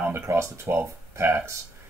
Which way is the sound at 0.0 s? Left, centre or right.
Right.